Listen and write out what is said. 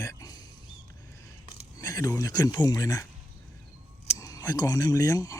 เนี่ยดูมันจะขึ้นพุ่งเลยนะ ไว้ก่อนให้มันเลี้ยง